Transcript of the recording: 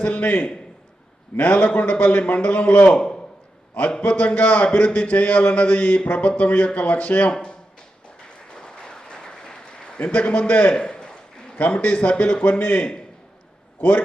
నేలకొండపల్లి మండలంలో అద్భుతంగా అభివృద్ధి చేయాలన్నది ఈ ప్రభుత్వం యొక్క లక్ష్యం. ఇంతకుముందే కమిటీ సభ్యులు కొన్ని కోరిక.